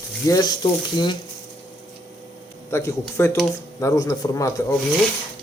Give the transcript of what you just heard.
Dwie sztuki takich uchwytów na różne formaty ogniw.